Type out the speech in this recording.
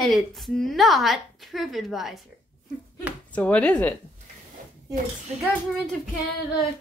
And it's not TripAdvisor. So what is it? It's the government of Canada.